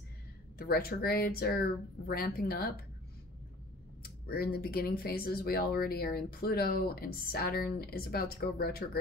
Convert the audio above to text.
The retrogrades are ramping up. We're in the beginning phases. We already are in Pluto, and Saturn is about to go retrograde.